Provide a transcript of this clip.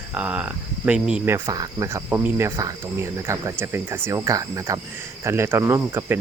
ไม่มีแม่ฝากนะครับบ่มีแม่ฝากตรงนี้นะครับก็จะเป็นการเสียโอกาสนะครับการเลือกเต้านมก็เป็น